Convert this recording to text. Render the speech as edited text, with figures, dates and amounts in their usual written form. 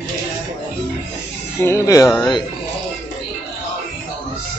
Yeah, they alright.